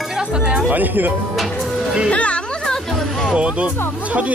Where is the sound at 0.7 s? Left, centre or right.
Right.